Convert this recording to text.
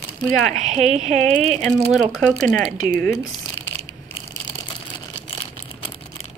We got Heihei and the little coconut dudes.